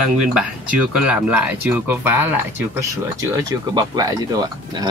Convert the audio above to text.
Nguyên bản, chưa có làm lại, chưa có vá lại, chưa có sửa chữa, chưa có bọc lại gì đâu ạ.